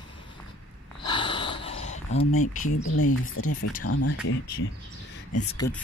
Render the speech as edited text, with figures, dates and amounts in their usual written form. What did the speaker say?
I'll make you believe that every time I hurt you, it's good.